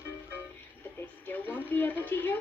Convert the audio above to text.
But they still won't be able to hear.